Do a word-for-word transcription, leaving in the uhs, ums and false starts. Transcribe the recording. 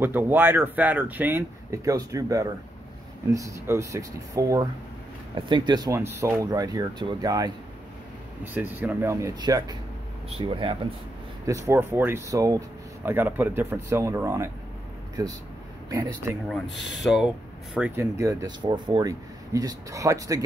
With the wider, fatter chain, it goes through better. And this is the oh sixty-four. I think this one's sold right here to a guy. He says he's gonna mail me a check. We'll see what happens. This four forty sold. I gotta put a different cylinder on it because, man, this thing runs so freaking good, this four forty. You just touch the